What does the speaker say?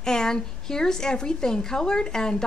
And here's everything colored and